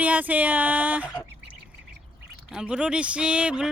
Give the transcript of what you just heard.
하세요. 물오리 씨, 물.